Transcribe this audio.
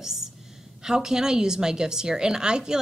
How can I use my gifts here? And I feel